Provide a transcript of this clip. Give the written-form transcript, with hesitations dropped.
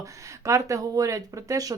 Карти говорять про те, що